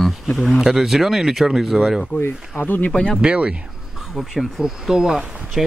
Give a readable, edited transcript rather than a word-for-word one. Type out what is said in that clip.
Это зеленый или черный заваривал? Такой, а тут непонятно. Белый. В общем, фруктово-чайный.